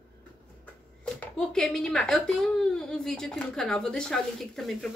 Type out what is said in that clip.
Por que Minimar? Eu tenho um vídeo aqui no canal, vou deixar o link aqui também pra